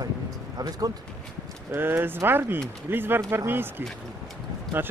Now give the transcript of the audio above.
A wy skąd? Z Warmii, Lidzbark Warmiński. Znaczy.